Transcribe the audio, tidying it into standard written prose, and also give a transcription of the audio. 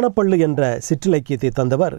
பள்ளு என்ற சிற்றிலக்கியத்தை தந்தவர்.